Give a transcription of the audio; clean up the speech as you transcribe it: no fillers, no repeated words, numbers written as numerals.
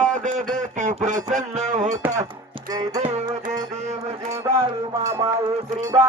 दे देती प्रसन्न होता. जय देव जय देव जय बाळू मामा, ओ श्री.